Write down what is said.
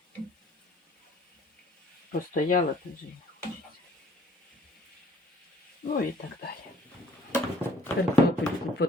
Постояла, то вже й не хочеться. Ну і так далі. Картопельку.